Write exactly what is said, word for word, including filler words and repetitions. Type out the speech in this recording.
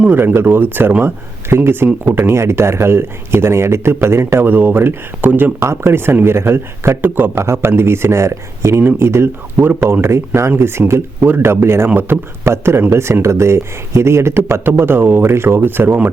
மூணு ரன்கள் ரோஹித் சர்மா, ரிங்கு சிங் கூட்டணி அடித்தார்கள். இதனை அடுத்து பதினெட்டாவது ஓவரில் கொஞ்சம் ஆப்கானிஸ்தான் வீரர்கள் கட்டுக்கோப்பாக பந்து வீசினர். எனினும் இதில் ஒரு பவுண்டரி, நான்கு சிங்கிள், ஒரு டபுள் என மொத்தம் பத்து ரன்கள் சென்றது. இதையடுத்து பத்தொன்பதாவது ஓவரில் ரோஹித் சர்மா.